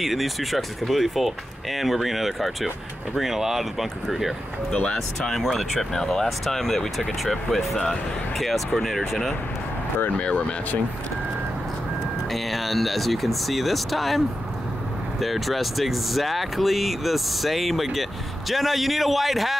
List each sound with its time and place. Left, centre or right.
0.0 s speech: centre
4.9 s speech: centre
7.7 s speech: centre
8.4 s speech: centre
10.1 s speech: left
12.3 s speech: centre